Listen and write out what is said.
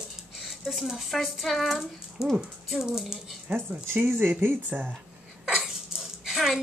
This is my first time doing it. That's a cheesy pizza. I